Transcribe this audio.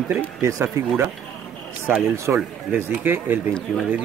De esa figura sale el sol. Les dije el 21 de